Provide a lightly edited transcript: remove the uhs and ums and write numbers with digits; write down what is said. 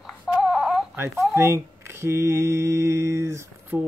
I think he's